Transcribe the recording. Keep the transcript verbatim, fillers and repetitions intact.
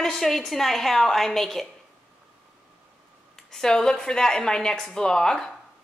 I'm gonna show you tonight how I make it. So look for that in my next vlog.